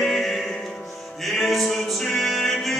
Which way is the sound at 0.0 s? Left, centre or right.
Centre.